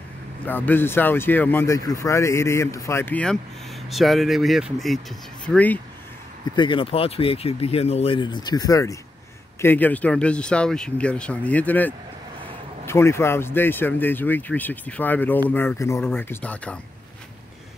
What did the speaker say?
Our business hours here are Monday through Friday, 8 a.m. to 5 p.m. Saturday we're here from 8 to 3. You're picking up parts, we actually be here no later than 2:30. Can't get us during business hours, you can get us on the internet. 24 hours a day, 7 days a week, 365 at allamericanautowreckers.com.